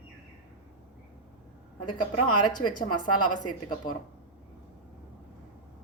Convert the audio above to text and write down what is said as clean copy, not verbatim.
அதுக்கப்புறம் அரைச்சி வச்ச மசாலாவை சேர்த்துக்க போகிறோம்.